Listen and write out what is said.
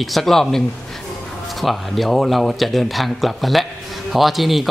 อีกสักรอบหนึ่ง เดี๋ยวเราจะเดินทางกลับกันแล้วเพราะว่าที่นี่ก็